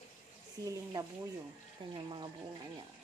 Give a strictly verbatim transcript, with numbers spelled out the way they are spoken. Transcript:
Siling labuyo. Ito yung mga bunga niya.